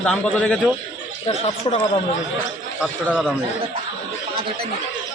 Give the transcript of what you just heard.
দাম কত রেখেছো? এটা 700 টাকা দাম রেখেছে। 700 টাকা দাম রেখেছো।